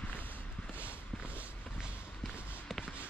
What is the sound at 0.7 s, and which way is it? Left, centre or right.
Walk, right.